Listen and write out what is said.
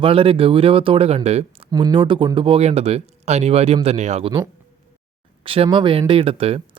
വളരെ ഗൗരവത്തോടെ കണ്ട് മുന്നോട്ട് കൊണ്ടുപോകേണ്ടത് അനിവാര്യം തന്നെയാകുന്നു. ക്ഷമ വേണ്ടയിടത്ത്.